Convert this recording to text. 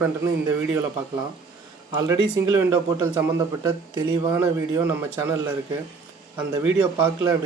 பண்ணுறேன்னு இந்த வீடியோவில் பார்க்கலாம். Already single window portal சம்மந்தப்பட்ட தெளிவான வீடியோ நம்ம சேனலில் இருக்குது. அந்த வீடியோ பார்க்கல.